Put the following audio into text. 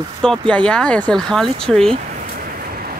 Utopia allá es el Holly Tree.